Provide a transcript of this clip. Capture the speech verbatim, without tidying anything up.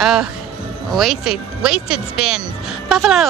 Oh, wasted, wasted spins. Buffalo.